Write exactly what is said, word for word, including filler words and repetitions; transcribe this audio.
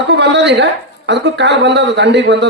ಅದಕ್ಕೂ ಬಂದದ ಈಗ, ಅದಕ್ಕೂ ಕಾಲ್ ಬಂದದ, ದಂಡಿಗೆ ಬಂದದ.